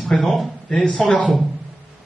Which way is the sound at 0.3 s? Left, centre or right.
Centre.